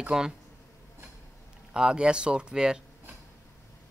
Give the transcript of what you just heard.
Icon आ गया software.